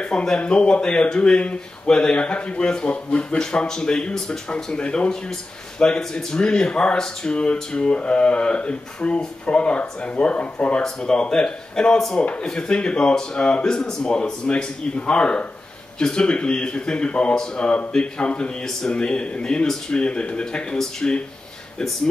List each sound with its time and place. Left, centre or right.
0.0 s speech: centre
10.8 s speech: centre